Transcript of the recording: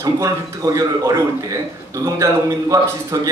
정권을 획득하기 어려울 때 노동자 농민과 비슷하게.